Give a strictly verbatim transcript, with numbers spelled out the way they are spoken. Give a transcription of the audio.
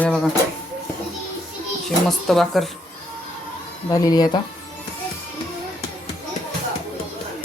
हे बघा, अशी मस्त भाकर झालेली आहे आता.